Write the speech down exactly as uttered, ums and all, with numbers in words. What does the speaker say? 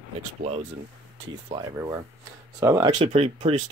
explodes and teeth fly everywhere. So I'm actually pretty, pretty